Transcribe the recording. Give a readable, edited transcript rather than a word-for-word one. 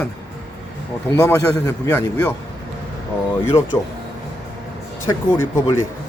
동남아시아 제품이 아니고요. 유럽 쪽 체코 Republic.